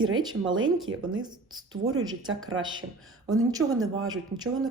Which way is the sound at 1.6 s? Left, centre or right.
Right.